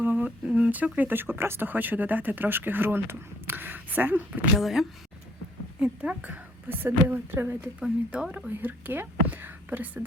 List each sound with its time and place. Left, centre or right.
0.0 s humming: right
0.4 s speech: right
0.9 s speech: right
4.5 s speech: centre
5.8 s speech: right
6.7 s a woman's voice: right
7.8 s speech: right
8.4 s speech: right